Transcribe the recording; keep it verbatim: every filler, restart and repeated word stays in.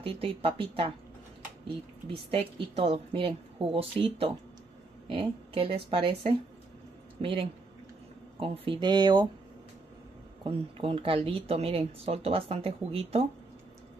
Y papita y bistec y todo. Miren, jugosito, ¿eh? ¿Qué les parece? Miren, con fideo, con, con caldito, miren, soltó bastante juguito.